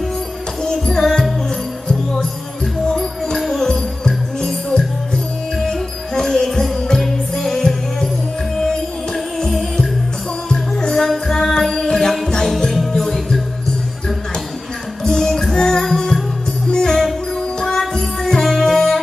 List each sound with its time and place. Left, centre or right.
0.7 s music: centre
2.9 s music: centre
10.5 s music: centre
15.0 s music: centre